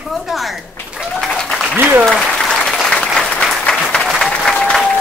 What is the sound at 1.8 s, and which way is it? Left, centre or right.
Speech, right.